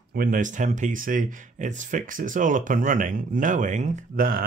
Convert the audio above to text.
Windows 10 PC. It's fixed, it's all up and running, knowing that.